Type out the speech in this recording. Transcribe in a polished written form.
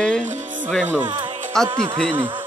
reng lo, a ti thei a nih.